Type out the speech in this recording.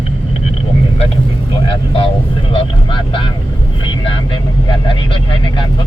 อีกตัวหนึ่งก็จะเป็นตัวแอสฟัลต์ซึ่งเราสามารถสร้างฟิล์มน้ำได้เหมือนกัน อันนี้ก็ใช้ในการทด